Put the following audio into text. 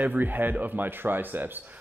Every head of my triceps.